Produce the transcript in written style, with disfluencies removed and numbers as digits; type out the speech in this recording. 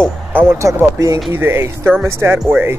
I want to talk about being either a thermostat or a